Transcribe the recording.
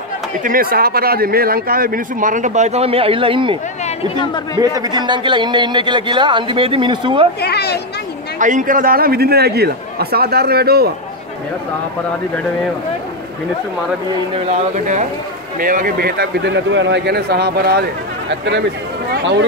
ඉතින් මේ සහපරාධේ මේ ලංකාවේ මිනිස්සු මරන්න බය තමයි මේ ඇවිල්ලා ඉන්නේ. ඉතින් බෙහෙත විදින්නම් කියලා ඉන්න ඉන්න කියලා කියලා අන්තිමේදී මිනිස්සුව අයින් කරලා දාලා විදින්න නෑ කියලා. අසාධාරණ වැඩ ඕවා. මේවා සහපරාධී වැඩ මේවා. මිනිස්සු මරමිය ඉන්න වෙලාවකට මේ වගේ බෙහෙතක් විදින්න නැතුව යනවා කියන්නේ සහපරාධය. ඇත්තටම කවුරු.